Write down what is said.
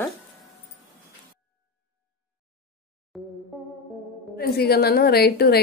friends, ಈಗ ನಾನು right to